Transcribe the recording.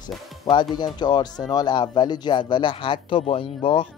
باید بگم که آرسنال اول جدول، حتی با این باخت.